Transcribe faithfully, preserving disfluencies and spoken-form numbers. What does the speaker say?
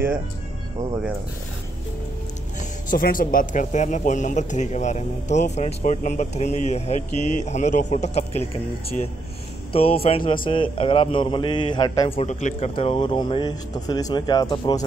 है और वगैरह वगैरह। सो फ्रेंड्स, अब बात करते हैं अपने point number three के बारे में। तो friends, point number three में ये है कि हमें रो फोटो कब क्लिक करनी चाहिए। तो फ्रेंड्स, वैसे अगर आप नॉर्मली हर time photo click करते रहोगे रो में ही, तो फिर इसमें क्या आता है प्रोसेस।